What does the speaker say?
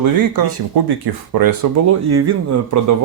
Чоловіка 8 кубиків пресу було, і він продавав.